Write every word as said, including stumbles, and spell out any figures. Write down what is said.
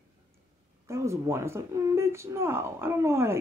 That was one. I was like, mm, bitch, no. I don't know how to